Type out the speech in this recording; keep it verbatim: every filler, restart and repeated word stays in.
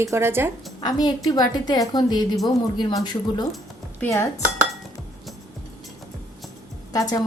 করা যাক। আমি একটি বাটিতে এখন দিয়ে দিব মুরগির মাংসগুলো, পেঁয়াজ, কাঁচা।